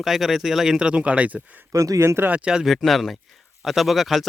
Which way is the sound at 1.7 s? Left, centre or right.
Right.